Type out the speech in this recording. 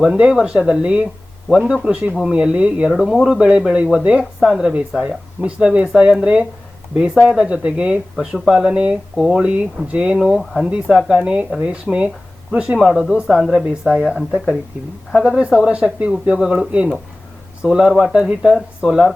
ಒಂದೇ ವರ್ಷದಲ್ಲಿ ಒಂದು ಕೃಷಿ ಭೂಮಿಯಲ್ಲಿ ಎರಡು ಮೂರು ಬೆಳೆ ಬೆಳೆಯುವುದೇ ಸಾಂದ್ರ ಬೇಸಾಯ. ಮಿಶ್ರ ಬೇಸಾಯ ಅಂದರೆ ಬೇಸಾಯದ ಜೊತೆಗೆ ಪಶುಪಾಲನೆ, ಕೋಳಿ, ಜೇನು, ಹಂದಿ ಸಾಕಣೆ, ರೇಷ್ಮೆ ಕೃಷಿ ಮಾಡೋದು ಸಾಂದ್ರ ಬೇಸಾಯ ಅಂತ ಕರಿತೀವಿ. ಹಾಗಾದರೆ ಸೌರಶಕ್ತಿ ಉಪಯೋಗಗಳು ಏನು? Solar water heater, solar.